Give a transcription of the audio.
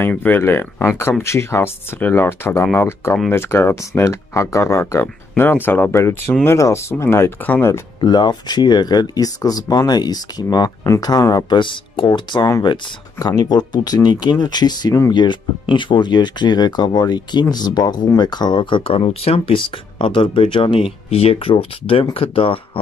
Ընդլայնվել է, անգամ չի հասցրել արդարանալ կամ ներկայացնել հակառակը։ Նրանց հարաբերությունները, ասում են, այդքան էլ լավ չի եղել ի սկզբանե, իսկ հիմա ընդհանրապես կործանվեց, քանի որ Պուտինի կինը չի սիրում, երբ ինչ-որ երկրի ղեկավարի կին զբաղվում է քաղաքականությամբ, իսկ Ադրբեջանի երկրորդ դեմքը դա։